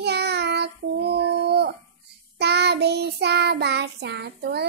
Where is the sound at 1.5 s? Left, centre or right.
Right.